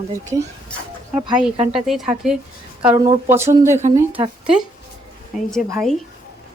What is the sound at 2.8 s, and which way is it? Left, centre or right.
Speech, centre.